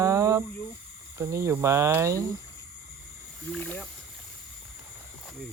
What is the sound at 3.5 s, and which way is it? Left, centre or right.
Speech, centre.